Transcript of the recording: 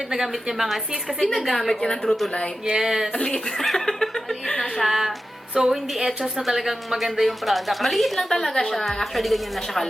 Nagamit niya, mga sis. Kasi Ginagamit niya ng true to life. Yes. Maliit. Maliit na siya. So, hindi etchos na talagang maganda yung product. Maliit lang talaga siya. Actually, ganyan na siya.